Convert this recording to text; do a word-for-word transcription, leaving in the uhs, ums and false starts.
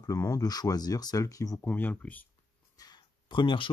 Simplement de choisir celle qui vous convient le plus. Première chose,